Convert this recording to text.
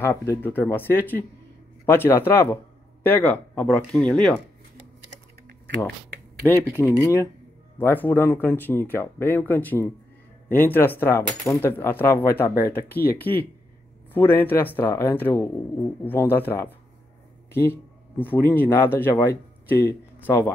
Rápida do Dr. Macete. Para tirar a trava, pega a broquinha ali, ó. Ó, bem pequenininha, vai furando o cantinho aqui, ó, bem o cantinho. Entre as travas, quando a trava vai estar aberta aqui, aqui, fura entre as travas, entre o vão da trava. Aqui, um furinho de nada já vai te salvar.